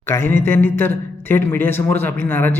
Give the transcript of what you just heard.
काही नेत्यांनी तर थेट मीडियासमोरच आपली नाराजी.